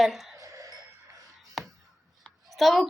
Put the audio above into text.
Tavuk.